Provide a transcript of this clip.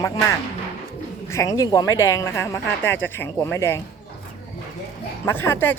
มากๆ แข็งยิ่งกว่าไม้แดงนะคะมะค่าแต้จะแข็งกว่าไม้แดง มะค่าแต้